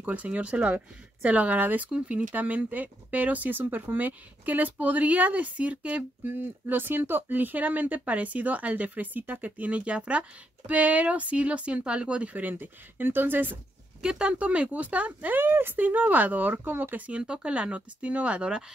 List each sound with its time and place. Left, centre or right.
0.0 s speech: right
6.3 s speech: right
14.0 s speech: centre